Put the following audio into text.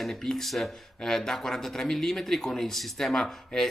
NPX da 43 mm con il sistema